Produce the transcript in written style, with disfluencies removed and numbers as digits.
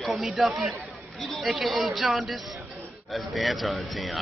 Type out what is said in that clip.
Call me Duffy, aka Jaundice. Best dancer on the team.